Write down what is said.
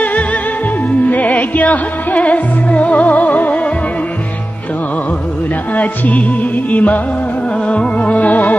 내 곁에서 떠나지 마오.